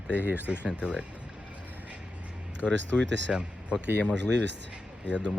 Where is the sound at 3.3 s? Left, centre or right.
Right.